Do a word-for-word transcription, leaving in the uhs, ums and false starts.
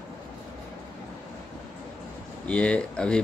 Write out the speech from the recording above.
ये अभी।